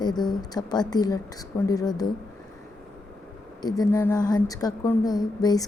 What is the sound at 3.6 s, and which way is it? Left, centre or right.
A woman's voice, centre.